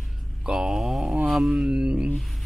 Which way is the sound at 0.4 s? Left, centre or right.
Centre.